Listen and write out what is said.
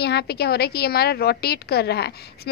यहाँ पे क्या हो रहा है कि ये हमारा रोटेट कर रहा है। इसमें।